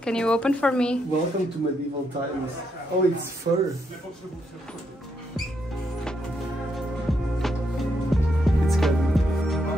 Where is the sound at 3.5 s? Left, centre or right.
Right.